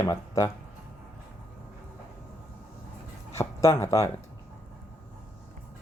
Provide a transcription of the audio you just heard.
맞다. 합당하다.